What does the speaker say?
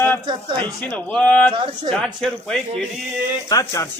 80, 90, 400 रुपये केडी, 400.